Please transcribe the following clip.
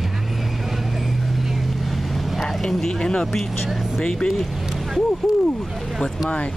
At Indiana Beach, baby. Woohoo! With my